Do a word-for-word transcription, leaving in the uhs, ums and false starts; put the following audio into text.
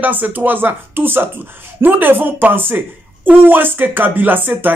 Dans ces trois ans, tout ça, tout. Nous devons penser où est-ce que Kabila s'est.